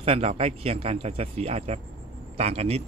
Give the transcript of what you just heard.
ษณะดอกใกล้เคียงกันแต่จะสีอาจจะ ต่างกันนิด